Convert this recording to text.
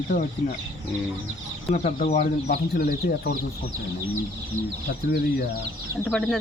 వచ్చిన చిన్న పెద్ద వాడి బటన్ చెల్లెలు అయితే ఎట్లా కూడా చూసుకుంటాను. ఈ టచ్ మీద. ఎంత పడిందో?